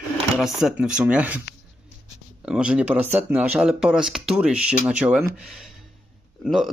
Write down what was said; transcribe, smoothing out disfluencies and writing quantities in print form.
Po raz setny w sumie. Może nie po raz setny aż, ale po raz któryś się naciąłem. No,